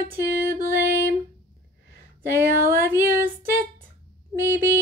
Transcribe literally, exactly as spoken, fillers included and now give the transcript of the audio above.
To blame. They all have used it, maybe.